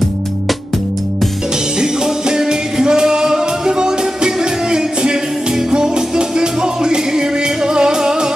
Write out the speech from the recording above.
Niko te nikad voljeti neće, ko što te volim ja.